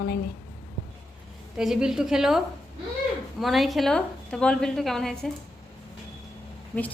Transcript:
মনাই নেই। তো এই যে বিল্টু খেলো, মনাই খেলো। তো বল বিল্টু, কেমন হয়েছে? মিষ্টি।